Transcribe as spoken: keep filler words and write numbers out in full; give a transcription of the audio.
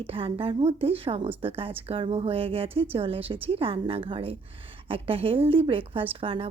ঠান্ডার মধ্যে সমস্ত কাজকর্ম হয়ে গেছে, চলে এসেছি রান্নাঘরে। একটা হেলদি ব্রেকফাস্ট বানাবো।